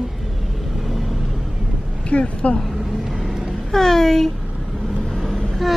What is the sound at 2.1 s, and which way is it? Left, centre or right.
Speech, left.